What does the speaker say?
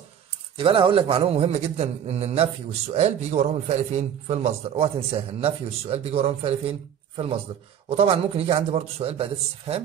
يبقى أنا هقول لك معلومة مهمة جدا، ان النفي والسؤال بيجي وراهم الفعل فين؟ في المصدر، اوعى تنساها. النفي والسؤال بيجي وراهم الفعل فين؟ في المصدر. وطبعا ممكن يجي عندي برضو سؤال بأداة استفهام.